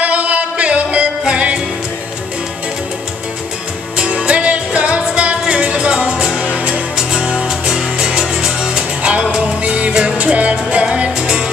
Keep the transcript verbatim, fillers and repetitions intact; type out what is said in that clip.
I feel her pain. Then it cuts right to the bone. I won't even try to fight.